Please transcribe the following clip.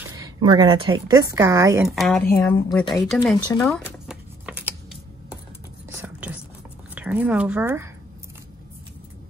And we're going to take this guy and add him with a dimensional. So just turn him over.